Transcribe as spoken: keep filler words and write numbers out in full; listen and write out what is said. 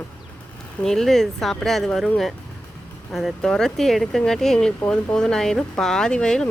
நெல் சாப்பிட அது வருங்க. அதை துரத்தி எடுக்கங்காட்டி எங்களுக்கு போதும் போதும்னு ஆயிரும். பாதி வயல்.